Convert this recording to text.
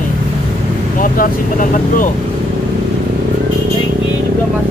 Motor simpenan banget bro. Tangki juga masih.